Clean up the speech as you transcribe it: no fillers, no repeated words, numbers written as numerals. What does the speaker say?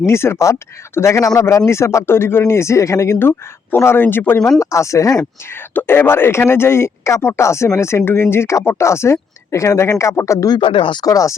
নিচের পাট। তো দেখেন আমরা ব্রার নিচের পাট তৈরি করে নিয়েছি, এখানে কিন্তু 15 ইঞ্চি পরিমাণ আছে। হ্যাঁ, তো এবার এখানে যেই কাপড়টা আছে, মানে সেন্টু গেঞ্জির কাপড়টা আছে, এখানে দেখেন কাপড়টা দুই পাটে ভাঁজ করা আছে।